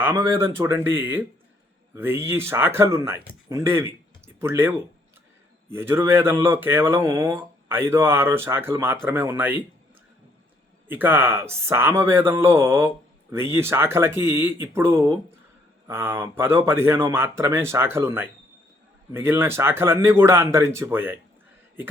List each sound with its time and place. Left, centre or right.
0.0 s speech: centre
10.8 s speech: centre